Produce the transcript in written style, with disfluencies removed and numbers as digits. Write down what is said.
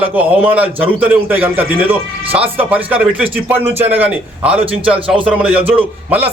అవమానాలు జరుగుతూనే ఉంటాయి కనుక దీని ఏదో శాశ్వత పరిష్కారం అట్లీస్ట్ ఇప్పటి నుంచి అయినా కానీ ఆలోచించాల్సిన అవసరం అనేది. చూడు మళ్ళా.